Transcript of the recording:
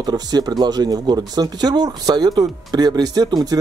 Все предложения в городе Санкт-Петербург советуют приобрести эту материнскую.